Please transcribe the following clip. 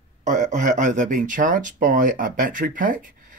They're being charged by a battery pack.